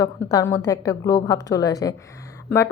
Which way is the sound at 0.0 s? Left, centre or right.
Centre.